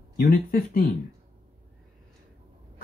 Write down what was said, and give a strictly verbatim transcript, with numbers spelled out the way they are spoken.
Unit fifteen.